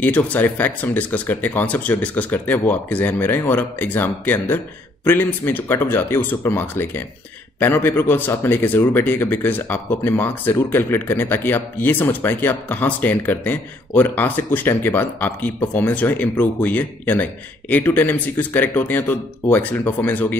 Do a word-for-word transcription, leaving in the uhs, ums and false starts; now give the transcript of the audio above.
ये जो सारे फैक्ट्स हम डिस्कस करते हैं, कॉन्सेप्ट जो डिस्कस करते हैं, वो आपके जहन में रहें और आप एग्जाम के अंदर प्रीलिम्स में जो कट ऑफ जाती है उसके ऊपर मार्क्स लेके आए। पेन और पेपर को साथ में लेके जरूर बैठिएगा, because आपको अपने मार्क्स जरूर कैलकुलेट करने हैं ताकि आप ये समझ पाएँ कि आप कहाँ स्टैंड करते हैं और आज से कुछ टाइम के बाद आपकी परफॉर्मेंस जो है इंप्रूव हुई है या नहीं। Eight to ten M C Qs correct होते हैं तो वो एक्सीलेंट परफॉर्मेंस होगी।